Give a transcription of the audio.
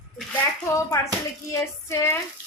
দেখো পার্সেলে কি এসছে।